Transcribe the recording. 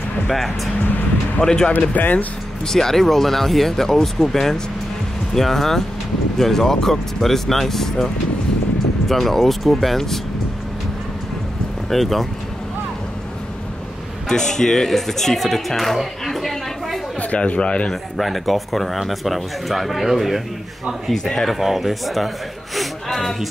A bat. Oh, they driving the Benz. You see how they rolling out here? The old school Benz. Yeah, uh-huh. Yeah, it's all cooked, but it's nice though. Driving the old school Benz. There you go. This here is the chief of the town. This guy's riding a golf cart around. That's what I was driving earlier. He's the head of all this stuff. And he's